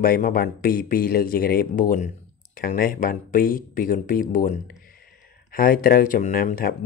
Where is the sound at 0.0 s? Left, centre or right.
Left.